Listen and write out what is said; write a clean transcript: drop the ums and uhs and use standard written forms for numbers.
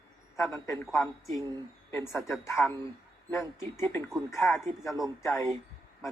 ถ้ามันเป็นความจริงเป็นสัจธรรม เรื่องที่เป็นคุณค่าที่จะลงใจ